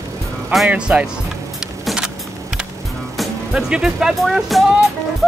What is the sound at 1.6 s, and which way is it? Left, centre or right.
Keys jangling, centre.